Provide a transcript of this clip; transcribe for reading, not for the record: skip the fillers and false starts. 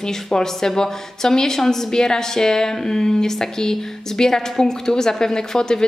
Niż w Polsce, bo co miesiąc zbiera się, jest taki zbieracz punktów za pewne kwoty.